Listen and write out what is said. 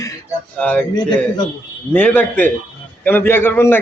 মেয়ে দেখতে যাবো। মেয়ে দেখতে? কেন বিয়ে করবেন না?